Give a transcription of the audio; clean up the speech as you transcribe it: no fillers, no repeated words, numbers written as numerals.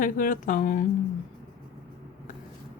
잘 그렸다.